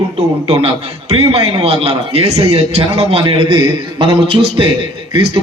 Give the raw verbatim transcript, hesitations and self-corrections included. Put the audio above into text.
ఉంటూ ఉంటున్నారు. ప్రియమైన వారులారా, యేసయ్య జననం అనేది మనము చూస్తే క్రీస్తు.